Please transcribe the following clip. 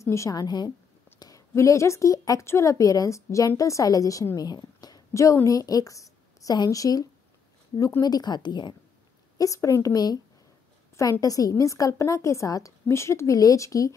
निशान हैं। विलेजर्स की actual appearance gentle stylization में है, जो उन्हें एक सहनशील लुक में दिखाती है। इस प्रिंट में फैंटेसी मीन्स कल्पना के साथ मिश्रित विलेज की।